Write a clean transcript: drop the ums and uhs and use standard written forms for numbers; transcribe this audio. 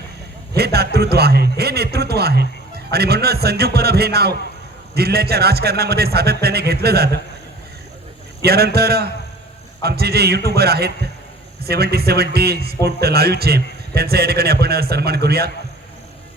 हे दातृत्व आहे, हे नेतृत्व आहे आणि म्हणूनच संजू परब हे नाव जिल्ह्याच्या राजकारणामध्ये सातत्याने घेतलं जातं. यानंतर आमचे जे युट्यूबर आहेत 7070 स्पोर्ट लाईव्हचे, त्यांचा या ठिकाणी आपण सन्मान करूयात.